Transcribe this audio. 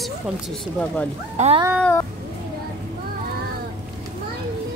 Come to SuperValu. Oh.